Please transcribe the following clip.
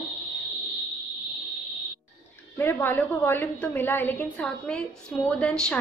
मेरे बालों को वॉल्यूम तो मिला है, लेकिन साथ में स्मूथ एंड